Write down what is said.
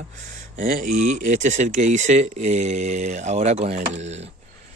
Y este es el que hice ahora con el.